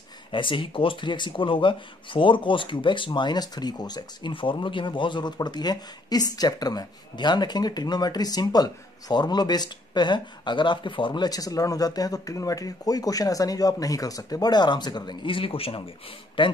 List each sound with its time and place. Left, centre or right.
0.3 s speech: left
3.2 s speech: left
11.2 s speech: left